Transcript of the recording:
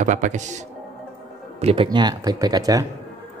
Apa-apa guys, polybagnya baik-baik aja.